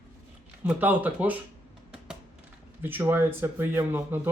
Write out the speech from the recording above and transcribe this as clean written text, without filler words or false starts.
Метал також відчувається приємно на.